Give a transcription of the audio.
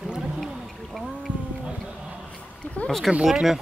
Das ist kein Brot mehr.